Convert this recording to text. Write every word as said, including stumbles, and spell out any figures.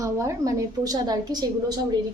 খাবার মানে প্রসাদ আর কি, সেগুলো সব রেডি।